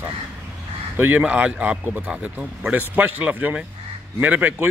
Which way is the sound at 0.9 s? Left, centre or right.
Right.